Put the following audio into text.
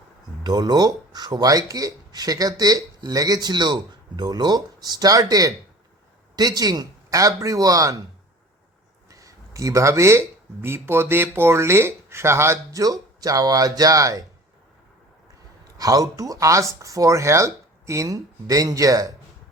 ডোলো সবাইকে শেখাতে লেগেছিল। Dolo started teaching everyone. কিভাবে বিপদে পড়লে সাহায্য চাওয়া যায়? How to ask for help in danger.